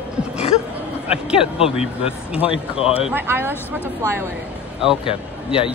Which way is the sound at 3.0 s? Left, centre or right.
Centre.